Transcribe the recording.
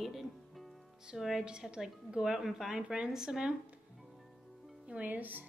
So I just have to like go out and find friends somehow. Anyways,